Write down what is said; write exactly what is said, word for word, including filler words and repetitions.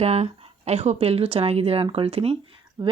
I hope ಎಲ್ಲರೂ ಚೆನ್ನಾಗಿದ್ದೀರಾ ಅಂದ್ಕೊಳ್ತೀನಿ.